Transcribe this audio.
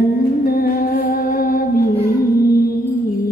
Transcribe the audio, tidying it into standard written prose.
النبي.